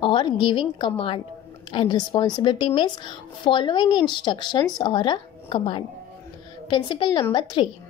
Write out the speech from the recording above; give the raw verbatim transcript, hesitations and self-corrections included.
or giving command, and responsibility means following instructions or a command. Principle number three.